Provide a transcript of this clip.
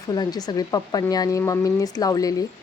फुलांची सगळी पप्पांनी आणि मम्मींनीच लावलेली.